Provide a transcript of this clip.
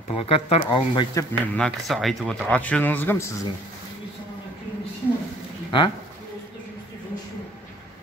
Плакаттар алынбайды деп мен мына кісі айтып отыр. Аты жөніңіз кім сіздің? А?